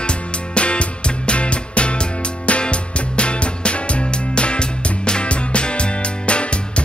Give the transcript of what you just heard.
(no speech)